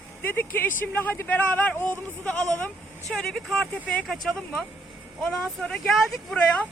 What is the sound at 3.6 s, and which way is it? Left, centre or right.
Speech, centre.